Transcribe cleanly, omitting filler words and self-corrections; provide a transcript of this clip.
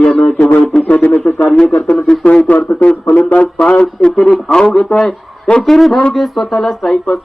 यानं केवळ दिशा देण्याचं कार्य करताना दिसतोय तो. अर्थातच फलंदाज पाच एकेरी धाव घेतोय. एकेरी धाव घेत स्वतःला स्ट्राईक.